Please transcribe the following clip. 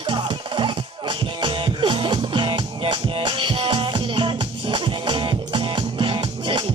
Kidding.